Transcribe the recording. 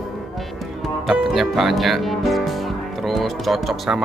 Dapatnya banyak, terus cocok sama.